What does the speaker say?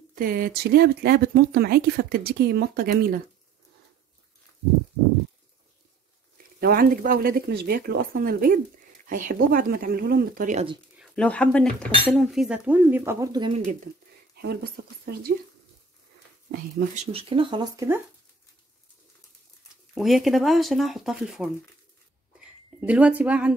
تشيليها بتلاقيها بتمط معاكي، فبتديكي مطه جميلة. لو عندك بقى اولادك مش بياكلوا أصلا البيض هيحبوه بعد ما تعملوه لهم بالطريقة دي. لو حابة انك تحط لهم فيه زيتون بيبقى برضو جميل جدا. حاول بس اكسر دي اهي، مفيش مشكلة، خلاص كده. وهي كده بقى هشيلها احطها في الفرن. دلوقتي بقى عندي.